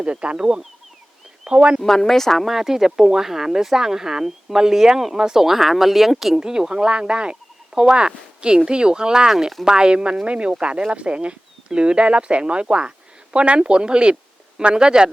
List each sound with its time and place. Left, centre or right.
0.0 s speech: right
1.8 s speech: centre
2.4 s speech: centre
6.5 s speech: centre